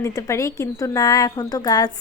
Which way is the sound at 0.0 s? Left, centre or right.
Left.